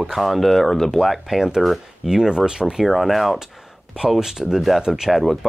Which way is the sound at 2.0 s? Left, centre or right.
Centre.